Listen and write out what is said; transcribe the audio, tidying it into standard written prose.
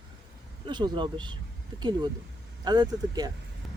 Ну що зробиш? Такі люди. Але це таке.